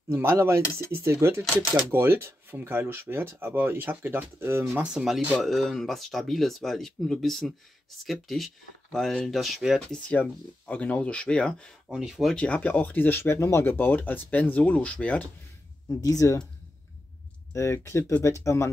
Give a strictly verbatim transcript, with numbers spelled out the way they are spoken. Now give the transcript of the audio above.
Normalerweise ist, ist der Gürtelclip ja Gold vom Kylo-Schwert, aber ich habe gedacht, äh, machst du mal lieber äh, was Stabiles, weil ich bin so ein bisschen skeptisch, weil das Schwert ist ja auch genauso schwer. Und ich wollte, habe ja auch dieses Schwert nochmal gebaut als Ben Solo Schwert. Und diese äh, Klippe wird irgendwann